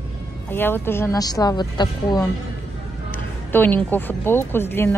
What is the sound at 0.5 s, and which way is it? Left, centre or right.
A woman's voice, centre.